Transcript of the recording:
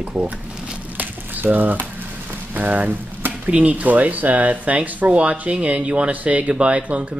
Cool. So, pretty neat toys. Thanks for watching, and you want to say goodbye, Clone Commander?